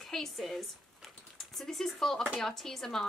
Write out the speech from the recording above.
Cases. So this is full of the Arteza